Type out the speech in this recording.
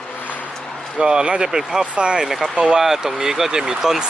ก็น่าจะเป็นผ้าฝ้ายนะครับ เพราะว่าตรงนี้ก็จะมีต้น